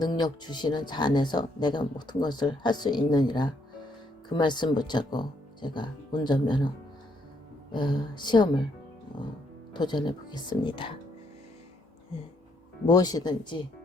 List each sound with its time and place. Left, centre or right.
0.0 s speech: centre
7.7 s speech: centre
9.7 s speech: centre
12.8 s speech: centre